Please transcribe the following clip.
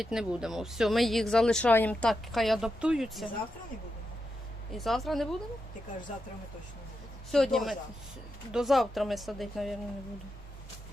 Не будемо. Все, ми їх залишаємо так, хай адаптуються. І завтра не будемо. І завтра не будемо? Ти кажеш, завтра ми точно не будемо. До Сьогодні ми завтра. До завтра ми садити, мабуть, не будемо.